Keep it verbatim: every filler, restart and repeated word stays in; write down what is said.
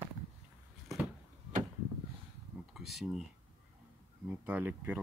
Вот такой синий металлик.